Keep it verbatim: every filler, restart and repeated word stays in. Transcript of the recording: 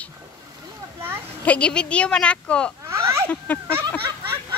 Kay gi-video man ako.